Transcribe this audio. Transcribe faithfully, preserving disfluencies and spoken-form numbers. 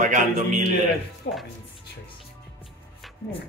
Pagando mille life points, cioè sì.